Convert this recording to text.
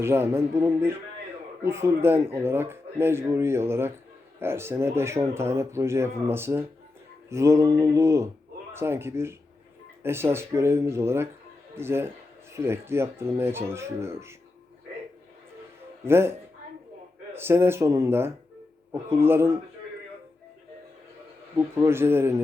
Rağmen bunun bir usulden olarak, mecburi olarak her sene 5-10 tane proje yapılması zorunluluğu sanki bir esas görevimiz olarak bize sürekli yaptırılmaya çalışılıyor. Ve sene sonunda okulların bu projelerini